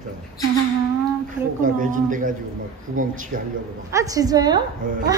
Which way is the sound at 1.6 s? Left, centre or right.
Right.